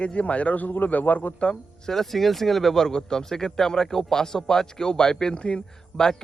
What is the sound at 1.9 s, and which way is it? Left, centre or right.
Speech, centre.